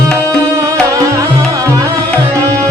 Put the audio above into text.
(no speech)